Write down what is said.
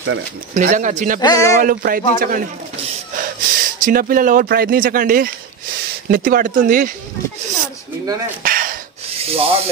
నిజంగా చిన్నపిల్లల వాళ్ళు ప్రయత్నించకండి, చిన్నపిల్లల వాళ్ళు ప్రయత్నించకండి, నెత్తి పడుతుంది.